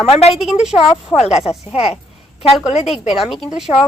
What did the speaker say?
আমার বাড়িতে কিন্তু সব ফল গাছ আছে, হ্যাঁ খেয়াল করলে দেখবেন আমি কিন্তু সব।